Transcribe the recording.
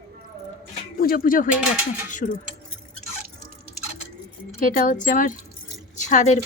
পুজো পুজো হয়ে গেছে শুরু। এটা হচ্ছে আমার ছাদের।